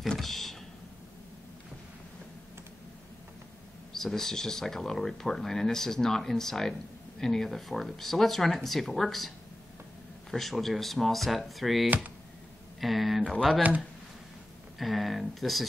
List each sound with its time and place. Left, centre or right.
0.2 s a sound: centre
3.9 s speech: centre
10.3 s speech: centre
13.6 s speech: right
14.8 s speech: centre